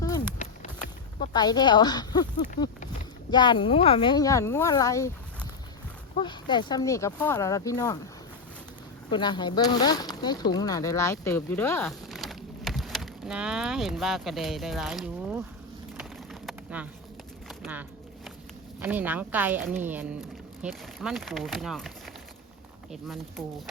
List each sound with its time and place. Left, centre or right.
1.2 s speech: centre
3.2 s speech: centre
9.0 s speech: centre
16.0 s a sound: centre
18.8 s speech: centre